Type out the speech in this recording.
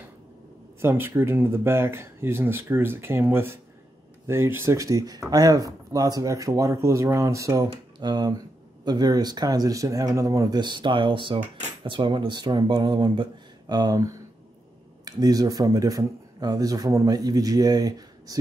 Thumb screwed into the back using the screws that came with the H60. I have lots of extra water coolers around, so of various kinds. I just didn't have another one of this style, so that's why I went to the store and bought another one. But these are from a different, these are from one of my EVGA.